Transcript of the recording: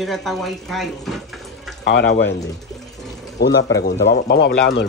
Llega esta agua ahí, caigo. Ahora, Wendy, una pregunta. Vamos a hablar.